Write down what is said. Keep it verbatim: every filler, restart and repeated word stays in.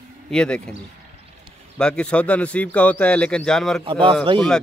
ये देखें जी, बाकी सौदा नसीब का होता है, लेकिन जानवर अब्बास भाई। खुला।